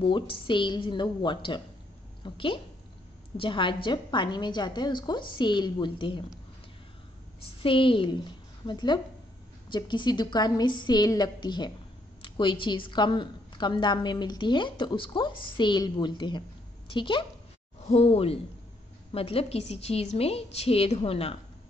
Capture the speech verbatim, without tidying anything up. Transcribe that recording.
Boat sails in the water. Okay, जहाज जब पानी में जाता है उसको सेल बोलते हैं। सेल मतलब जब किसी दुकान में सेल लगती है, कोई चीज़ कम कम दाम में मिलती है तो उसको सेल बोलते हैं। ठीक है। होल मतलब किसी चीज़ में छेद होना।